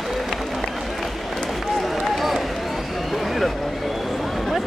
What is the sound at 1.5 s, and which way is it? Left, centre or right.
Run, centre.